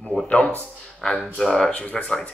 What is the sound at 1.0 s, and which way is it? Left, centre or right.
Speech, centre.